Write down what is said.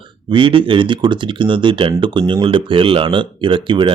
വീട് എഴുതി കൊടുത്തിരിക്കുന്നത് രണ്ട് കുഞ്ഞുങ്ങളുടെ പേരിലാണ്. ഇറക്കി വിടാൻ.